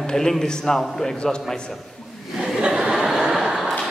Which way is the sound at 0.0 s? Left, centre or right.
Centre.